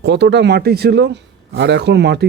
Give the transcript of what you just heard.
কতটা মাটি ছিল আর এখন মাটি।